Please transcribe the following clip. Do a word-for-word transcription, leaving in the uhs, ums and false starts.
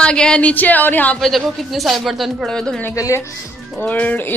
आ गया है नीचे और यहाँ पर देखो कितने सारे बर्तन पड़े हुए धुलने के लिए। और।